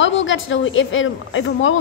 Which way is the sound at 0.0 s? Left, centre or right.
Left.